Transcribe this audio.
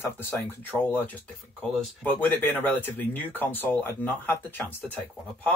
Have the same controller, just different colours. But with it being a relatively new console, I'd not had the chance to take one apart.